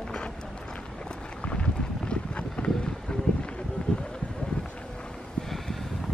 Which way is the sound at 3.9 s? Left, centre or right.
Left.